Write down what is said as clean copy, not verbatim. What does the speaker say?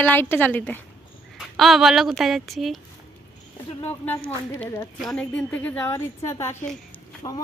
লাইটটা জ্বালিয়ে দে। ও বলো কোথায় যাচ্ছি? একটু লোকনাথ মন্দিরে যাচ্ছি, অনেক দিন থেকে যাওয়ার ইচ্ছা, তা সেই সময়।